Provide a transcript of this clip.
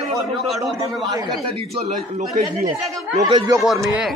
बात करता दीचो लोकेश भी हो, लोकेश भी हो नहीं है।